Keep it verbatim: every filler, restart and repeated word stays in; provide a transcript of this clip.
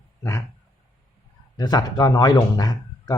นะฮะ เนื้อสัตว์ก็น้อยลงนะฮะก็